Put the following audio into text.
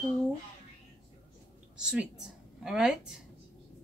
Too sweet. All right.